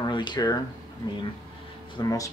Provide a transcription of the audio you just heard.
Don't really care. I mean, for the most